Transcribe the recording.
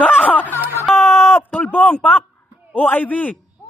Up! Tulbong, pak! OIV.